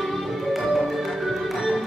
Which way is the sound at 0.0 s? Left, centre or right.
Centre.